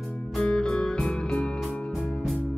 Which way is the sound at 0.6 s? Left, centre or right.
Centre.